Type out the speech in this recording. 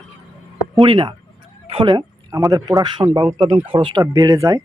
করি না, ফলে আমাদের প্রোডাকশন বা উৎপাদন খরচটা বেড়ে যায়।